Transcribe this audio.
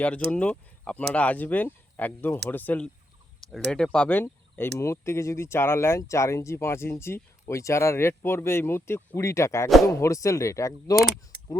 দেওয়ার জন্য আপনারা আসবেন, একদম হোলসেল রেটে পাবেন। এই মুহূর্তে থেকে যদি চারা নেন 4 ইঞ্চি 5 ইঞ্চি, ওই চারার রেট পড়বে এই মুহূর্তে 20 টাকা, একদম হোলসেল রেট, একদম পুরো।